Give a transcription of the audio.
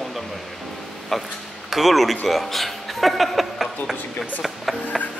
온단 말이에요. 아, 그걸 노린 거야. 각도도 신경 써.